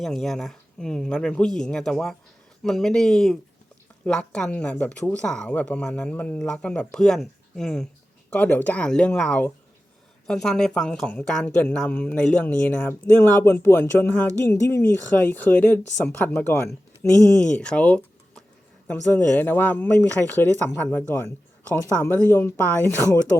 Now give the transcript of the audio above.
อย่างเงี้ยนะมันเป็นผู้หญิงอะแต่ว่ามันไม่ได้ รักกันนะแบบชู้สาวแบบประมาณนั้นมันรักกันแบบเพื่อน ก็เดี๋ยวจะอ่านเรื่องราว สั้นๆให้ฟังของการเกริ่นนำในเรื่องนี้นะครับเรื่องราวป่วนๆชวนฮากิ้งที่ไม่มีใครเคยได้สัมผัสมาก่อนนี่เขา นำเสนอนะว่าไม่มีใครเคยได้สัมผัสมาก่อนของสามมัธยมปลายโนโต